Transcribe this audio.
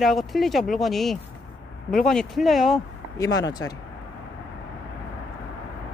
하고 틀리죠, 물건이. 물건이 틀려요. 2만원짜리.